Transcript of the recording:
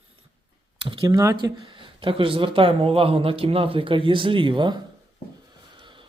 В кімнаті. Також звертаємо увагу на кімнату, яка є зліва.